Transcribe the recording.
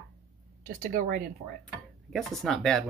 Just to go right in for it. I guess it's not bad.